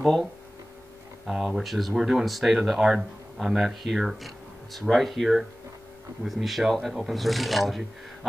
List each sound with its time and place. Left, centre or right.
1.2 s speech: centre